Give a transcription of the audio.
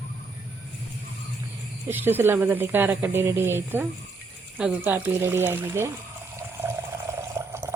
ಇಷ್ಟು ಸುಲಭದಲ್ಲಿ ಖಾರ ಕಡ್ಡಿ ರೆಡಿ ಆಯಿತು ಹಾಗೂ ಕಾಫಿ ರೆಡಿಯಾಗಿದೆ.